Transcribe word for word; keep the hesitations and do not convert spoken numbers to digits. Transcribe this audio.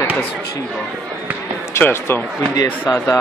Sul cibo. Certo. Quindi è stata.